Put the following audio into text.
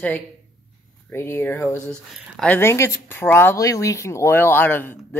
Take radiator hoses. I think it's probably leaking oil out of